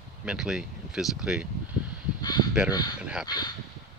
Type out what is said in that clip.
mentally and physically better and happier.